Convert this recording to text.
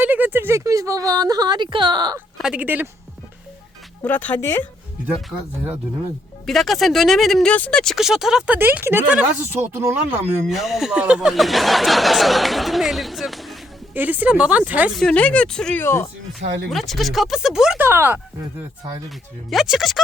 Öyle götürecekmiş baban. Harika. Hadi gidelim. Murat hadi. Bir dakika Zehra, dönemedim. Bir dakika, sen dönemedim diyorsun da çıkış o tarafta değil ki. Ne taraf? Buraya nasıl soktun onu anlamıyorum ya vallahi arabayı. Değil mi Elif'ciğim? Elif Sinem, baban ters yöne götürüyor. Ben seni sahile Murat, çıkış kapısı burada. Evet, sahile götürüyorum. Ya çıkış.